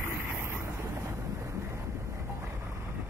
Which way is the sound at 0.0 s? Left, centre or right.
Right.